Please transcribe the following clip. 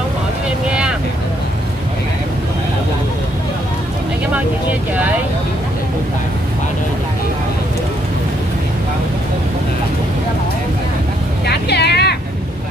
Ủng hộ cho em nha. Em cảm ơn chị nha chị. Cảnh nha.